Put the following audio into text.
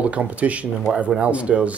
The competition and what everyone else does.